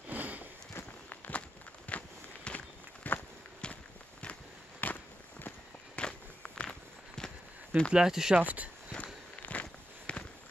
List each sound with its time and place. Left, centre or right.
0.1 s a sound: right
1.3 s walk: left
3.6 s walk: centre
4.2 s walk: left
5.9 s walk: centre
7.9 s speech: centre
8.4 s speech: right
8.9 s walk: left